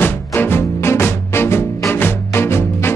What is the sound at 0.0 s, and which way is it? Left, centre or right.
Music, left.